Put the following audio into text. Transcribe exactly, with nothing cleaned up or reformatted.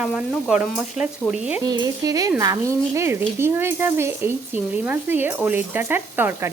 সামান্য গরম মশলা ছড়িয়ে নেড়ে চেড়ে নামিয়ে নিলে রেডি হয়ে যাবে এই চিংড়ি মাছ দিয়ে ওলের ডাঁটার তরকারি।